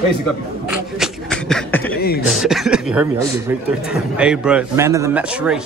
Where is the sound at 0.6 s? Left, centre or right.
Centre.